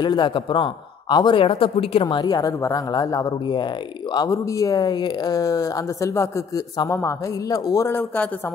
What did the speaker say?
ஜெயலலிதாக்கு அப்புறம் அவர் இடத்த பிடிக்கிற மாதிரி யாராவது வராங்களா? இல்லை அவருடைய அந்த செல்வாக்குக்கு சமமாக இல்லை ஓரளவுக்காவது.